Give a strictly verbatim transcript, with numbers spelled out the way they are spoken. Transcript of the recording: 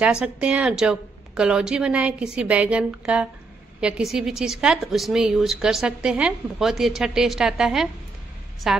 सकते हैं। और जब कलौंजी बनाए किसी बैगन का या किसी भी चीज़ का तो उसमें यूज कर सकते हैं, बहुत ही अच्छा टेस्ट आता है। साथ।